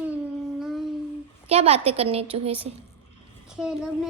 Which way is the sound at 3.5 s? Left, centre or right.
Centre.